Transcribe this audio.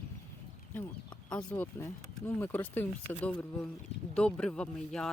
Ну, азотне. Ну, ми користуємося добривами.